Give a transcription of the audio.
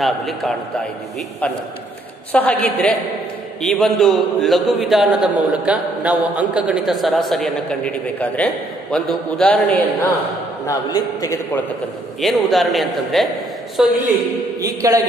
ನಾವಿಲ್ಲಿ ಕಾಣ್ತಾ ಇದ್ದೀವಿ ಅನ್ನೋದು. ಸೊ ಹಾಗಿದ್ರೆ ಈ ಒಂದು ಲಘು ವಿಧಾನದ ಮೂಲಕ ನಾವು ಅಂಕಗಣಿತ ಸರಾಸರಿಯನ್ನು ಕಂಡುಹಿಡಿಬೇಕಾದ್ರೆ ಒಂದು ಉದಾಹರಣೆಯನ್ನ ನಾವಿಲ್ಲಿ ತೆಗೆದುಕೊಳ್ತಕ್ಕಂಥದ್ದು. ಏನು ಉದಾಹರಣೆ ಅಂತಂದ್ರೆ, ಸೊ ಇಲ್ಲಿ ಈ ಕೆಳಗೆ.